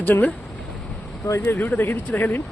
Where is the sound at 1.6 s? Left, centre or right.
Left.